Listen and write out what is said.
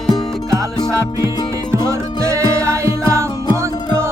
কাল সাপিনী ধরতে আইলাম মন্ত্র।